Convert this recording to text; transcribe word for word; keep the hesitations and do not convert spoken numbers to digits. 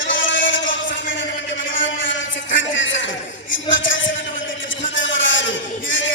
దేవాలయాలకు అవసరమైనటువంటి వనమాన్యాలను సిద్ధం చేశాడు. ఇంత చేసినటువంటి కృష్ణదేవరాయలు ఏ.